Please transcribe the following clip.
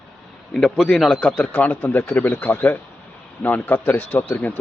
இந்த புதிய நாளை கர்த்தர் காண தந்த கிருபைகளுக்காக நான் கர்த்தரை ஸ்தோத்திரிக்கிறேன்.